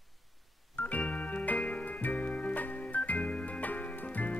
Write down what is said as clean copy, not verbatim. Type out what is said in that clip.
(no speech)